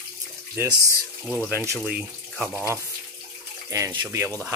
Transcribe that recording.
This will eventually come off and she'll be able to